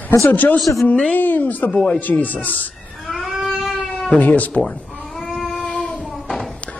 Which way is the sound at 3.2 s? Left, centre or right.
Centre.